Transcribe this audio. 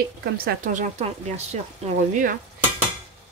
Comme ça, de temps en temps, bien sûr, on remue, hein.